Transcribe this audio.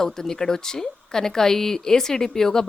అవుతుంది ఇక్కడ వచ్చి. కనుక ఈ ఏసీడిపిఓగా.